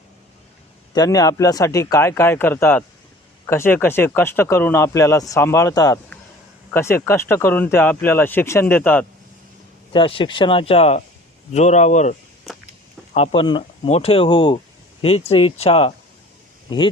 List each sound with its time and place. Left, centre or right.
0.9 s speech: centre
9.9 s speech: left
13.1 s speech: left